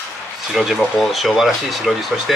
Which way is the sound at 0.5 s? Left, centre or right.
Centre.